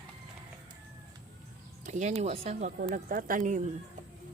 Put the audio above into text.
Ayan yung asawa ko nagtatanim.